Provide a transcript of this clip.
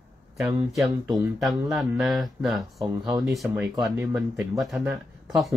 ตังเจียงตุง ตังล้านนานะ ของเฮานี่สมัยก่อนนี่มันเป๋นวัฒนะพหุ